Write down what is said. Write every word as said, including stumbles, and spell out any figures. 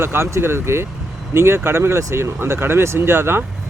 காமிச்சிக்கிறதுக்கு நீங்கள் கடமைகளை செய்யணும். அந்த கடமையை செஞ்சால் தான்.